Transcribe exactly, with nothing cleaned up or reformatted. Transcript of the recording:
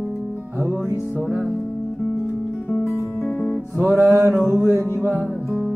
青い空、空の上には。